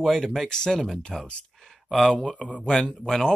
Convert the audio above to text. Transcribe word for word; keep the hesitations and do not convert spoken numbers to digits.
Way to make cinnamon toast. Uh, when when all.